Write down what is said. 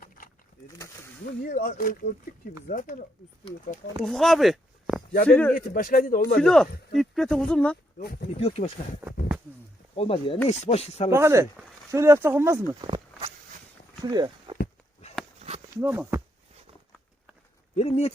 Bunu niye örttük ki biz? Zaten üstü kapandı. Ufuk abi. Ya benim niyetim başkaydı da olmadı. Silo. İp getir uzun lan. İp yok ki başka. Olmadı ya. Neyse boş salla. Bak hele. Şöyle yapsak olmaz mı? Şuraya. Şuna mı? Benim niyetim.